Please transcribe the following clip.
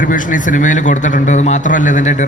Contribution ഈ സിനിമയിൽ കൊടുത്തിട്ടുണ്ട്. അത് മാത്രമല്ല, ഇതിന്റെ